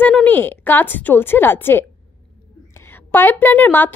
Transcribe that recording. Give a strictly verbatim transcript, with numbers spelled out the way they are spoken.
নিয়ে কাজ চলছে রাজ্যে। পাইপলাইনের মাধ্যমে।